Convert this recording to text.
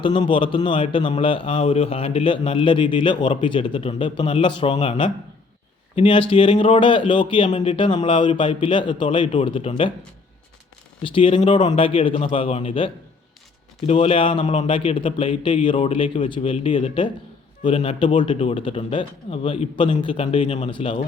അകത്തുനിന്നും പുറത്തുനിന്നുമായിട്ട് നമ്മൾ ആ ഒരു ഹാൻഡിൽ നല്ല രീതിയിൽ ഉറപ്പിച്ചെടുത്തിട്ടുണ്ട്. ഇപ്പോൾ നല്ല സ്ട്രോങ് ആണ്. ഇനി ആ steering rod lock ചെയ്യാൻ വേണ്ടിയിട്ട് നമ്മൾ ആ ഒരു പൈപ്പിൽ തുളയിട്ട് കൊടുത്തിട്ടുണ്ട്. സ്റ്റിയറിംഗ് റോഡ് ഉണ്ടാക്കിയെടുക്കുന്ന ഭാഗമാണിത്. ഇതുപോലെ ആ നമ്മൾ ഉണ്ടാക്കിയെടുത്ത പ്ലേറ്റ് ഈ റോഡിലേക്ക് വെച്ച് വെൽഡ് ചെയ്തിട്ട് ഒരു നട്ട് ബോൾട്ട് ഇട്ട് കൊടുത്തിട്ടുണ്ട്. അപ്പോൾ ഇപ്പോൾ നിങ്ങൾക്ക് കണ്ടു കഴിഞ്ഞാൽ മനസ്സിലാവും.